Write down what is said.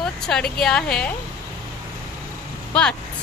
चढ़ गया है, बट।